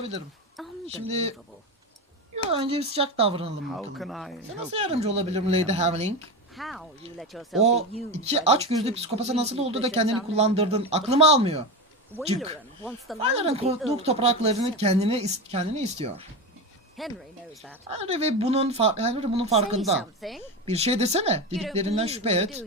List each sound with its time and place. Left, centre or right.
0.9 s speech: centre
2.5 s speech: centre
3.8 s speech: centre
4.7 s speech: centre
6.6 s speech: centre
7.6 s speech: centre
13.1 s speech: centre
17.0 s speech: centre
17.8 s speech: centre
20.2 s speech: centre
20.7 s speech: centre